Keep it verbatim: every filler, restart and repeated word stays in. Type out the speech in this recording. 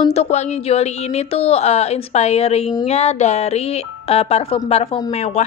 Untuk Wangi Jolie ini tuh uh, inspiringnya dari uh, parfum-parfum mewah.